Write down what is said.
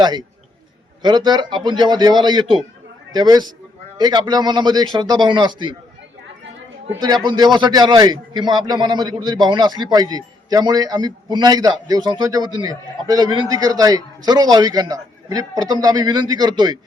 आहे. खरं तर आपण जेव्हा देवाला येतो त्यावेळेस एक आपल्या मनामध्ये एक श्रद्धा भावना असते. कुठेतरी आपण देवासाठी आलो आहे की मग आपल्या मनामध्ये कुठेतरी भावना असली पाहिजे. त्यामुळे आम्ही पुन्हा एकदा देवसंस्थांच्या वतीने आपल्याला विनंती करत आहे सर्व भाविकांना, म्हणजे प्रथमतः आम्ही विनंती करतोय.